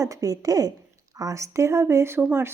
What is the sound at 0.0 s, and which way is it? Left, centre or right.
A woman's voice, right.